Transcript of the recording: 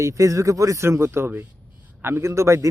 এই ফেসবুকে পরিশ্রম করতে হবে। আমি কিন্তু ভাই দিন।